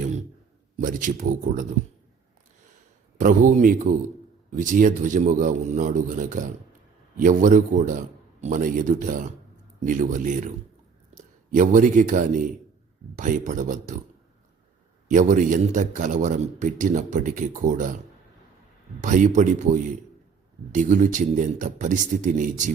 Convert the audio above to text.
మరిచిపోకూడదు. ప్రభువు మీకు విజయధ్వజముగా ఉన్నాడు గనక ఎవ్వరూ కూడా మన ఎదుట నిలువలేరు. ఎవ్వరికి కానీ భయపడవద్దు. ఎవరు ఎంత కలవరం పెట్టినప్పటికీ కూడా భయపడిపోయి దిగులు చెందేంత పరిస్థితిని.